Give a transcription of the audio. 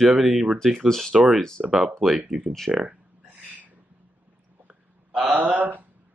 Do you have any ridiculous stories about Blake you can share?